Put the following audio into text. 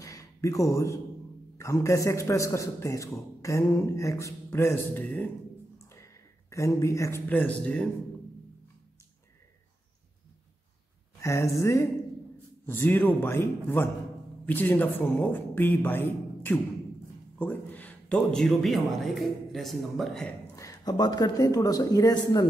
Because हम कैसे express कर सकते हैं इसको, can be expressed as 0 by 1 which is in the form of p by q। Okay, तो 0 भी हमारा एक रेशनल नंबर है। अब बात करते हैं थोड़ा सा इरेशनल।